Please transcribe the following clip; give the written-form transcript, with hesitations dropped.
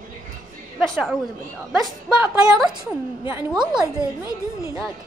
بس أعوذ بالله، بس مع طيارتهم يعني والله إذا ما يدز لي like.